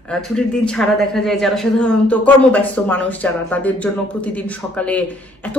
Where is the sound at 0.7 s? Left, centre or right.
Centre.